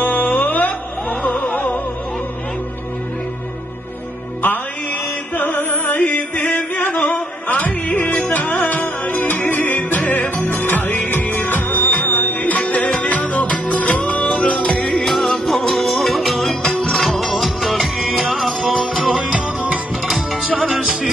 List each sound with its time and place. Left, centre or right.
0.0 s music: left
5.3 s music: left
14.9 s music: centre
20.4 s music: centre
20.8 s music: centre